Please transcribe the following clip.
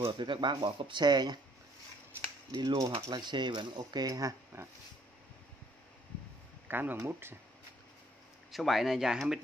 Hợp với các bác bỏ cốp xe nhé. Đi lô hoặc là xe vẫn ok ha. Đó. Cán bằng mút. Số 7 này dài 2,1 m.